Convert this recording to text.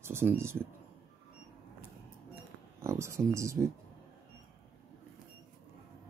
78. Apre 78.